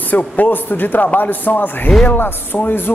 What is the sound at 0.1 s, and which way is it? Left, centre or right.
Speech, left.